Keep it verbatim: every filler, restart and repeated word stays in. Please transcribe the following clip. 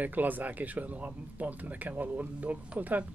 Lazák és olyan pont nekem való dolgok voltak.